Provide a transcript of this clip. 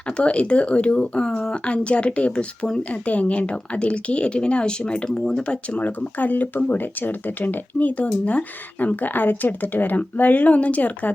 അപ്പോൾ ഇത് ഒരു 5-6 ടേബിൾ സ്പൂൺ തേങ്ങ ഉണ്ടാവും. അതിലേക്ക് എരിവിനാവശ്യമായിട്ട് 3 പച്ചമുളകും കല്ലുപ്പും കൂടെ ചേർത്തിട്ടുണ്ട്. ഇനി ഇതൊന്ന് നമുക്ക് അരച്ചെടുത്തിട്ട് വരാം. വെള്ളമൊന്നും ചേർക്കാതെ.